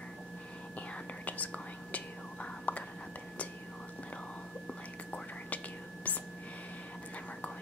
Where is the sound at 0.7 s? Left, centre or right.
Left.